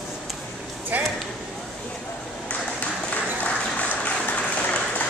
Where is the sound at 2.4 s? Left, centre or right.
Left.